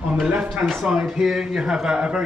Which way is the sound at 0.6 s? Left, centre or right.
Centre.